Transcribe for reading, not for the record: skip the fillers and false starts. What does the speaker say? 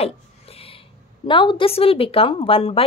Now this will become 1 by